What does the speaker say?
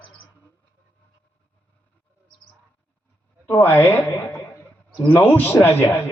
तो आहे नहुष राजा.